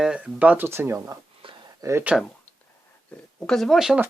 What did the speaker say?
Bardzo ceniona. Czemu? Ukazywała się ona w